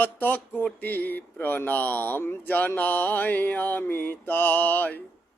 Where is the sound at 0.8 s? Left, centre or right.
Left.